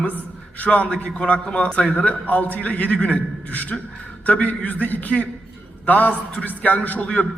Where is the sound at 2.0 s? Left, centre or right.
Left.